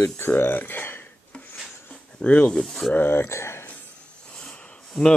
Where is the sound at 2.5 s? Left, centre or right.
Centre.